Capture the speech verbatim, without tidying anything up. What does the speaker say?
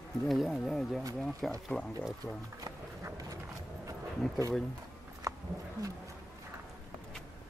យ៉ាយ៉ាយ៉ាយ៉ាយ៉ាគេឲ្យប្លង់គេឲ្យប្លង់នេះទៅវិញ។